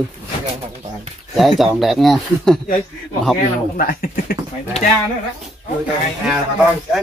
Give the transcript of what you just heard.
Trái tròn đẹp nha. Học nhiều. Mày cha nữa đó. À bà con.